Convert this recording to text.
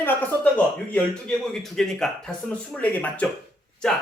아까 썼던 거 여기 12개고 여기 2개니까 다 쓰면 24개 맞죠? 자,